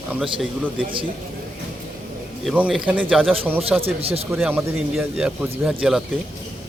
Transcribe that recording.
আমরা সেইগুলো দেখছি এবং এখানে যা যা সমস্যা আছে, বিশেষ করে আমাদের ইন্ডিয়া কোচবিহার জেলাতে।